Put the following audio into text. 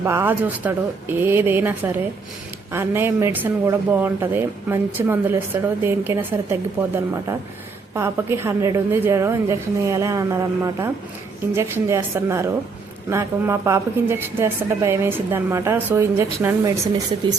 బాగా చూస్తాడు ఏదైనా సరే. అన్నయ్య మెడిసిన్ కూడా బాగుంటుంది, మంచి మందులు ఇస్తాడు, దేనికైనా సరే తగ్గిపోద్ది అనమాట. పాపకి 100 ఉంది జ్వరం, ఇంజక్షన్ వేయాలి అని అన్నారనమాట. ఇంజక్షన్ చేస్తున్నారు. నాకు మా పాపకి ఇంజక్షన్ చేస్తుంటే భయం వేసిద్ది అనమాట. సో ఇంజక్షన్ అని మెడిసిన్ ఇస్తే.